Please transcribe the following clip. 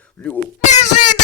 Біжи.